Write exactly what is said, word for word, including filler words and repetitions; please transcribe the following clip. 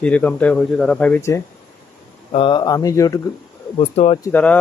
এরকমটাই হয়েছে তারা ভেবেছে। আমি যেটুকু বুঝতে পারছি তারা।